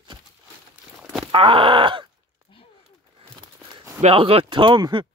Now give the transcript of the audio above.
Ah! Beakadtam!